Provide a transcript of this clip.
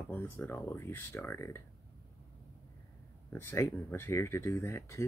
Problems that all of you started. And Satan was here to do that too.